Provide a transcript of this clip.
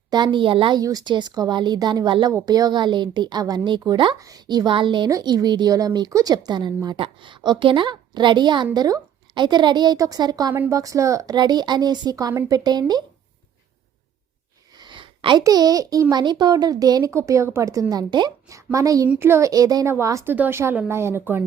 దాన్ని ఎలా యూస్ చేసుకోవాలి, దానివల్ల ఉపయోగాలు ఏంటి, అవన్నీ కూడా ఇవాళ నేను ఈ వీడియోలో మీకు చెప్తానన్నమాట. ఓకేనా? రెడీయా అందరూ? అయితే రెడీ అయితే ఒకసారి కామెంట్ బాక్స్లో రెడీ అనేసి కామెంట్ పెట్టేయండి. అయితే ఈ మనీ పౌడర్ దేనికి ఉపయోగపడుతుందంటే, మన ఇంట్లో ఏదైనా వాస్తు దోషాలు ఉన్నాయనుకోండి.